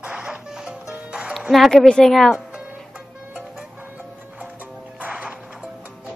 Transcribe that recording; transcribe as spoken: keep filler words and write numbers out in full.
Knock everything out.